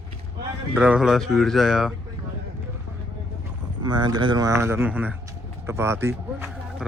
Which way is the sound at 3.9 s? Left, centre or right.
Centre.